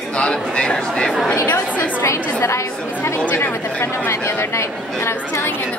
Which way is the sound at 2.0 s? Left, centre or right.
Left.